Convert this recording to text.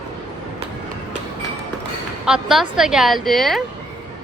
Atlas da geldi.